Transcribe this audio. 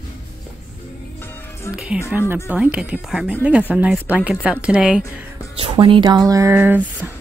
Okay, I found the blanket department. They got some nice blankets out today. $20.